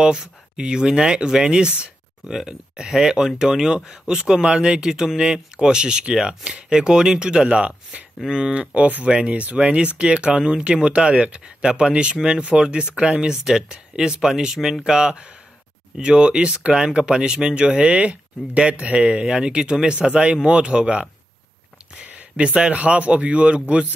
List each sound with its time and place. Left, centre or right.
0.0 s speech: centre
22.4 s speech: right